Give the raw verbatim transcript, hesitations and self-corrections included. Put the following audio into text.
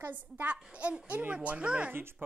'Cause that, and in You need one to make return, each